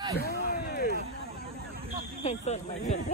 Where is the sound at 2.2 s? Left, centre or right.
Left.